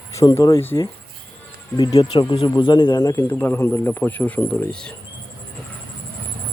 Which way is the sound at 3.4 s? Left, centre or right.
Left.